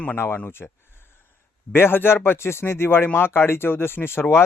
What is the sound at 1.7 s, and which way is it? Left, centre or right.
Speech, left.